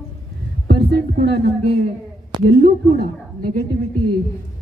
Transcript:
Percent ಕೂಡ ನಮಗೆ ಎಲ್ಲೂ ಕೂಡ ನೆಗೆಟಿವಿಟಿ.